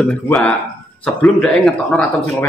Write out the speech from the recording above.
Gua sebelum dhek ngetokno racun sing luwih.